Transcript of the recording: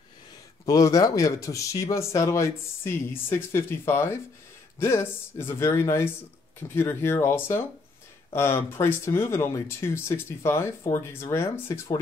Below that, we have a Toshiba Satellite C 655. This is a very nice computer here also. Price to move at only $265, 4 gigs of RAM, 640.